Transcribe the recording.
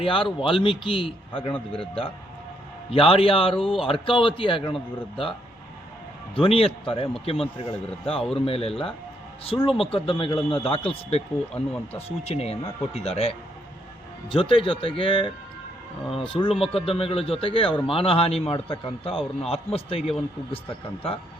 ಯಾರು ವಾಲ್ಮೀಕಿ ಹಗರಣದ ವಿರುದ್ಧ, ಯಾರ್ಯಾರು ಅರ್ಕಾವತಿ ಹಗರಣದ ವಿರುದ್ಧ ಧ್ವನಿ ಎತ್ತಾರೆ ಮುಖ್ಯಮಂತ್ರಿಗಳ ವಿರುದ್ಧ, ಅವ್ರ ಮೇಲೆಲ್ಲ ಸುಳ್ಳು ಮೊಕದ್ದಮೆಗಳನ್ನು ದಾಖಲಿಸಬೇಕು ಅನ್ನುವಂಥ ಸೂಚನೆಯನ್ನು ಕೊಟ್ಟಿದ್ದಾರೆ. ಜೊತೆ ಜೊತೆಗೆ ಸುಳ್ಳು ಮೊಕದ್ದಮೆಗಳ ಜೊತೆಗೆ ಅವ್ರ ಮಾನಹಾನಿ ಮಾಡ್ತಕ್ಕಂಥ, ಅವ್ರನ್ನ ಆತ್ಮಸ್ಥೈರ್ಯವನ್ನು ಕುಗ್ಗಿಸ್ತಕ್ಕಂಥ.